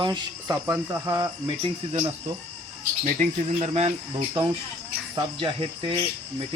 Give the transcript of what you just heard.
बहुतांश सापांचा हा mating season असतो. मेटिंग सीझन दरम्यान बहुतांश साप जे आहेत ते मेटिंग.